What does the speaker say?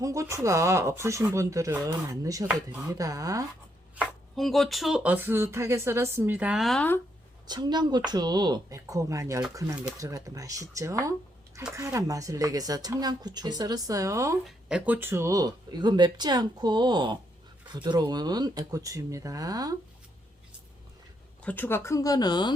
홍고추가 없으신 분들은 안 넣으셔도 됩니다. 홍고추 어슷하게 썰었습니다. 청양고추 매콤한 얼큰한 게 들어가도 맛있죠? 칼칼한 맛을 내기 위해서 청양고추 썰었어요. 애고추 이거 맵지 않고 부드러운 애고추입니다. 고추가 큰 거는